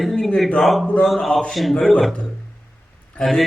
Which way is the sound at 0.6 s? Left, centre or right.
Centre.